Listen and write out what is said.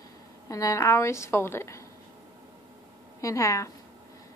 And then I always fold it in half.